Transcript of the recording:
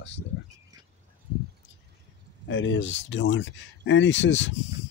There. That is doing. And he says,